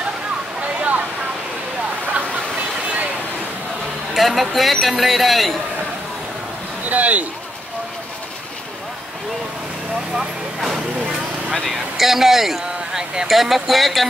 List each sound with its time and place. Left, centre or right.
0.7 s a sound: right
4.1 s speech: centre
6.9 s speech: right
10.1 s vehicle: centre
11.5 s speech: centre
12.0 s a man's voice: centre